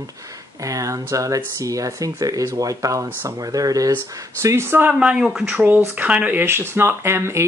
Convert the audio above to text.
And let's see, I think there is white balance somewhere. There it is. So you still have manual controls, kind of ish. It's not M8.